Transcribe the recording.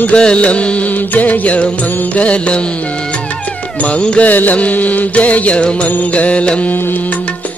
ಮಂಗಲಂ ಜಯ ಮಂಗಲಂ, ಮಂಗಲಂ ಜಯ ಮಂಗಲಂ.